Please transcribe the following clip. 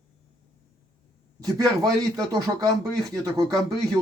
Теперь валить на то, что комбриг не такой. Комбриги.